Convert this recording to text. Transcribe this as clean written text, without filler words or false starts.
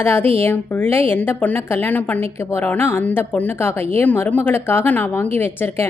அதாவது என் பிள்ளை எந்த பொண்ணை கல்யாணம் பண்ணிக்க போகிறானோ அந்த பொண்ணுக்காக, என் மருமகளுக்காக நான் வாங்கி வச்சிருக்கேன்.